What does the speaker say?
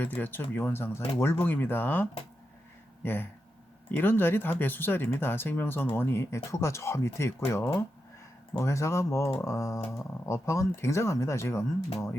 보여드렸죠. 미원상사의 월봉입니다. 예, 이런 자리 다 매수 자리입니다. 생명선 1이 2가 저 밑에 있고요. 뭐 회사가 뭐 업황은 굉장합니다. 지금 뭐.